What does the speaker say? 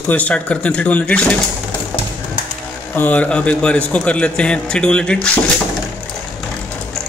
इसको स्टार्ट करते हैं 3 2 1 let it rip. और अब एक बार इसको कर लेते हैं 3 2 1 let it.